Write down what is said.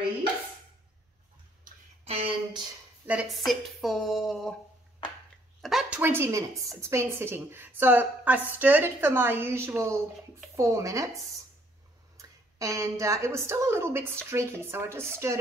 And let it sit for about 20 minutes. It's been sitting. So I stirred it for my usual 4 minutes, and it was still a little bit streaky, so I just stirred